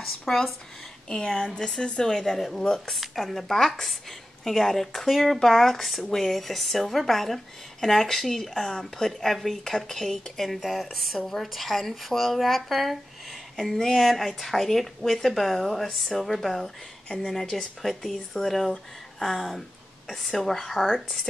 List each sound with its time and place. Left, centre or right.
0.3 s speech: centre
1.0 s speech: left
2.9 s speech: centre
13.6 s speech: centre
17.8 s a woman's voice: centre